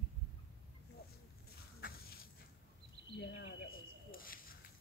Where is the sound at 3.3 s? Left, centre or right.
Left.